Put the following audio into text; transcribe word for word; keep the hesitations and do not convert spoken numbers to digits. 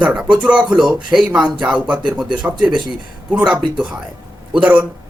ধারণা, প্রচুরক হলো সেই মান যা উপাত্তের মধ্যে সবচেয়ে বেশি পুনরাবৃত্ত হয়। উদাহরণ।